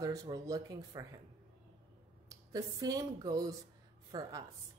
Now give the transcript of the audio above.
Others were looking for him. The same goes for us.